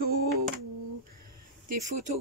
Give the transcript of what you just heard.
Ou des photos.